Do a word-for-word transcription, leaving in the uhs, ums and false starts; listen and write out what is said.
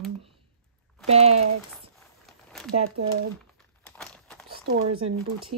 Bags that the stores and boutiques.